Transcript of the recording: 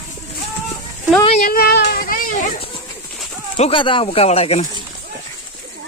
ᱱᱚᱜᱼᱚᱭ ᱧᱮᱞ ᱢᱮ᱾ ᱚᱠᱟ ᱫᱚ ᱵᱚᱠᱟ ᱵᱟᱲᱟᱭ ᱠᱟᱱᱟ᱾